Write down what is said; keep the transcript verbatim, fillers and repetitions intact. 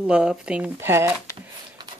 Love theme pack.